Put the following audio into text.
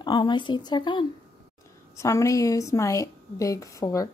All my seeds are gone. So I'm going to use my big fork.